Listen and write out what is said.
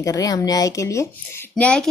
कर रहे हैं हम न्याय के लिए। न्याय के।